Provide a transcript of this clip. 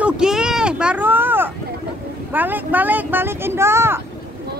Sugih baru. Balik, balik, balik Indo.